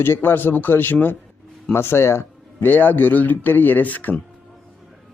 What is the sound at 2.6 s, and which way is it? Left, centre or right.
Speech, left.